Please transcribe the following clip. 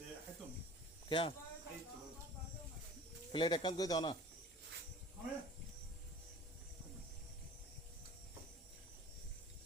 কিয়া? প্লেট এক্কান গরি দও না।